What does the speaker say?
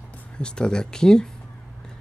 Esta de aquí.